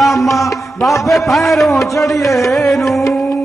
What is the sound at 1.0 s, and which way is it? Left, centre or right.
Speech, centre.